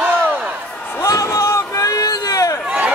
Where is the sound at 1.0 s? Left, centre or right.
Left.